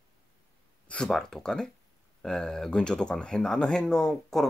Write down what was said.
スバルとかね、群青とかの辺の、あの辺の頃。